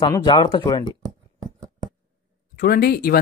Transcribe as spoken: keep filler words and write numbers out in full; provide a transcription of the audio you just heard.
జాగ్రత్త చూడండి. చూడండి, ఇవన్నీ.